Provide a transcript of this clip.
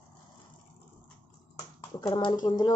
ఇక్కడ మనకి ఇందులో.